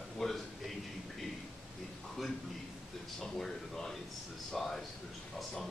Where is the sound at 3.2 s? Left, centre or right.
Centre.